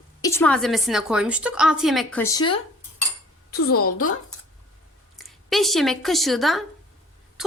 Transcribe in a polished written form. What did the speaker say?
İç malzemesine koymuştuk. 6 yemek kaşığı tuz oldu. 5 yemek kaşığı da